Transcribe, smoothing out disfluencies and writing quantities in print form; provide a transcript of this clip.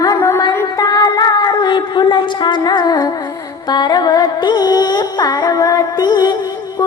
हनुमंताला रुई फुल छान. पार्वती पार्वती.